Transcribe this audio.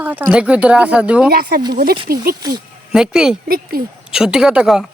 দেখবি তোরা আশা দিব। আসার দিব, দেখবি দেখবি। দেখবি? দেখবি। সত্যি কথা ক।